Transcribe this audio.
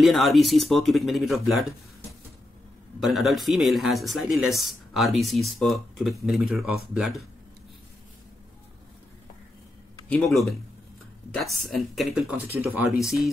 RBCs per cubic millimeter of blood, but an adult female has slightly less RBCs per cubic millimeter of blood. Hemoglobin, that's a chemical constituent of RBCs.